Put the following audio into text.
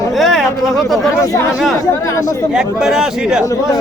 একবারে 80টা।